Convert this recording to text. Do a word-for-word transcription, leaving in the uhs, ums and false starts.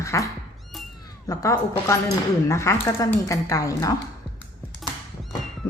นะคะ แล้วก็อุปกรณ์อื่นๆนะคะ ก็จะมีกรรไกรเนาะ